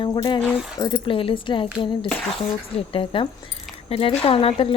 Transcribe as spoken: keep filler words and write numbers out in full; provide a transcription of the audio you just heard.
കൂടെ ഞാൻ ഒരു പ്ലേലിസ്റ്റിലാക്കി ഞാൻ ഡിസ്ക്രിപ്ഷൻ ബോക്സിൽ ഇട്ടേക്കാം. എല്ലാവരും കാണാത്തവരെല്ലാം.